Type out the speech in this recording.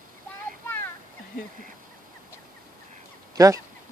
Gel.